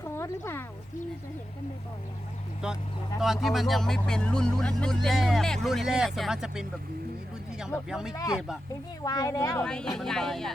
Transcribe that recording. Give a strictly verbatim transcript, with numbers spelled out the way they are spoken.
คอสหรือเปล่าที่จะเห็นกันบ่อยๆอะ ตอนตอนที่มันยังไม่เป็นรุ่นรุ่นรุ่นแรก รุ่นแรกสามารถจะเป็นแบบนี้ รุ่นที่ยังแบบยังไม่เก็บอ่ะ ไอ้นี่วายแล้ว ใบใหญ่ๆอ่ะ